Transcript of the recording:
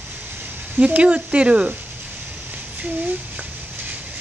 雪降ってる。